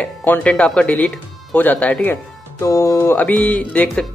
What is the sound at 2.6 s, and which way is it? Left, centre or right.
Speech, left.